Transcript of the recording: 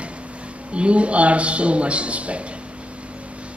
You are so much respected.